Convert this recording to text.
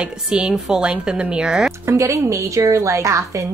Like seeing full length in the mirror. I'm getting major like Athen